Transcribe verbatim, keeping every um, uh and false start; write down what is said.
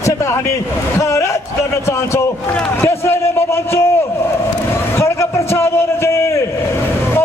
हामी खारेज गर्न चाहन्छौँ। त्यसैले म भन्छु, खड्ग प्रसाद ओलीजी।